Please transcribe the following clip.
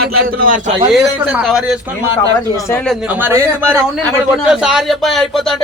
మాట్లాడుతున్నావు హర్ష? ఏదైనా సరే కవర్ చేసుకొని నేను కవర్ మాట్లాడుతున్నావు. చేసేం లేదు. నేను మరి ఏంది మరి? అవును, నేను కొట్టినా. ఆమెను కొట్టావు, సార్ చెప్పి అయిపోతా అంటే.